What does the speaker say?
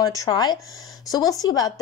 Want to try. So we'll see about